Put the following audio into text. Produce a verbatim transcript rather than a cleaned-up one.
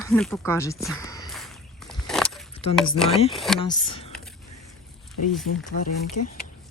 Не покажеться. Хто не знає, у нас різні тваринки.